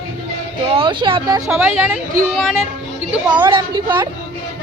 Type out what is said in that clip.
তো অবশ্যই আপনারা সবাই জানেন Q1-এর কিন্তু পাওয়ার অ্যাম্পলিফায়ার।